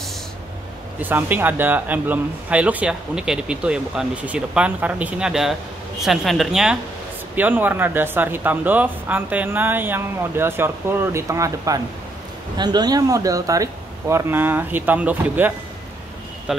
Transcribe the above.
Di samping ada emblem Hilux ya, unik ya di pintu ya, bukan di sisi depan karena di sini ada side fendernya, spion warna dasar hitam doff, antena yang model short pull di tengah depan. Handle-nya model tarik warna hitam doff juga. Kita